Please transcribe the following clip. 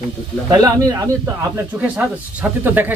তাহলে আমি তো আপনার চোখের সাথে তো দেখাই।